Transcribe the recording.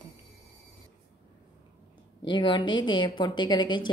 ఇగోండి, ఇది పొట్టికలకి.